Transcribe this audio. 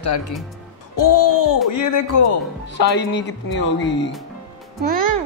Star की। ओ ये देखो शाइनी कितनी होगी।